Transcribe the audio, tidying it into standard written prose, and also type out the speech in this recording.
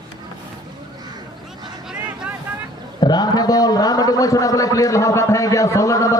राम के बॉल राम अडी मोज होना बोले क्लियर लहा का है गया 16 नंबर।